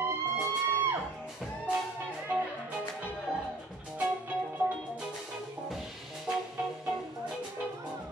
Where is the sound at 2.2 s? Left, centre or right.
Centre.